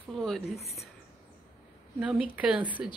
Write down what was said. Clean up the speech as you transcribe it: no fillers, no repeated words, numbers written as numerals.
Flores. Não me canso de